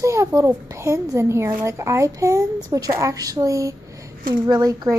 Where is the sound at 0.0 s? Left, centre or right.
Right.